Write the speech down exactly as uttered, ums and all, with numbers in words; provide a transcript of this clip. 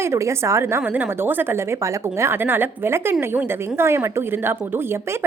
இதோடைய சாறு தான் வந்து நம்ம தோசை கல்லவே பழக்குங்க. அதனால விளக்கெண்ணையும் இந்த வெங்காயம் மட்டும் இருந்தால் போதும். எப்பேற்பட்ட.